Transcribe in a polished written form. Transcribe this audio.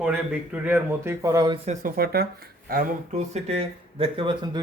করে ভিক্টোরিয়ার মতোই করা হয়েছে সোফাটা। এবং টু সিটে দেখতে পাচ্ছেন।